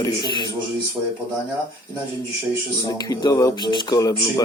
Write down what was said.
Siódmej złożyli swoje podania i na dzień dzisiejszy są Zlikwidował przedszkole w Lubartowie.